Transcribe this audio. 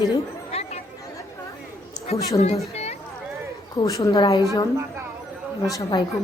খুব সুন্দর, খুব সুন্দর আয়োজন এবং সবাই খুব।